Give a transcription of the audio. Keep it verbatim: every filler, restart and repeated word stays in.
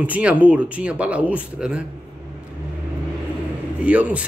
Não tinha muro, tinha balaústra, né? E eu não sei.